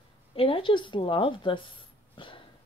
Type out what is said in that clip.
And I just love this.